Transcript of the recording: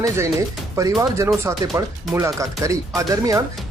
જઈને પરિવારજનો સાથે પણ મુલાકાત કરી. આ દરમિયાન.